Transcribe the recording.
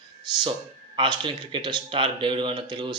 So Australian cricketer star David Warner Telugu.